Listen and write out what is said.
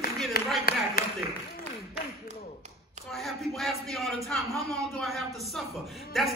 Can get it right back up there. Thank you, Lord. So I have people ask me all the time, how long do I have to suffer? That's